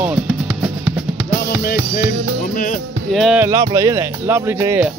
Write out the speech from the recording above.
Come on, mate, Tim. I'm here. Yeah, lovely, isn't it? Lovely to hear.